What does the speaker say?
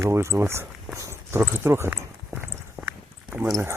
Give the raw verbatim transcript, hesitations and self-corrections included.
Залишилось трохи-трохи. У мене.